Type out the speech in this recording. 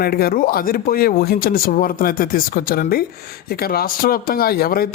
నాయుడు గారు అదిరిపోయే ఊహించని శుభవార్తనైతే తీసుకొచ్చారండి. ఇక రాష్ట్ర వ్యాప్తంగా ఎవరైతే